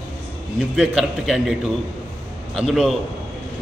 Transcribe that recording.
నువ్వే correct candidate, అందులో.